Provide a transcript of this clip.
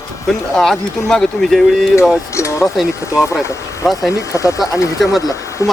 पण आज इथून मागे तुम्ही ज्यावेळी रासायनिक खतं वापरायचा, रासायनिक खताचा आणि ह्याच्यामधला तुम्हाला.